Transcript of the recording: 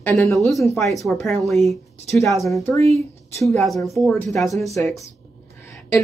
And then the losing fights were apparently 2003, 2004, 2006. And